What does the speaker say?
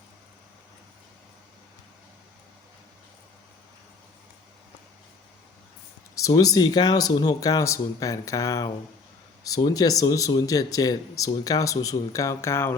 049069089 070077090099.